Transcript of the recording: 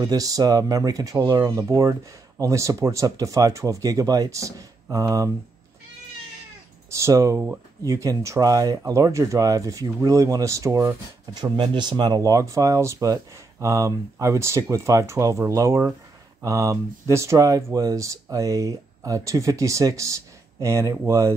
This memory controller on the board only supports up to 512 gigabytes. So you can try a larger drive if you really want to store a tremendous amount of log files, but I would stick with 512 or lower. This drive was a 256, and it was